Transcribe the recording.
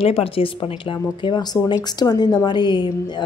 Purchase பண்ணிக்கலாம், ஓகேவா? So next வந்து இந்த மாதிரி.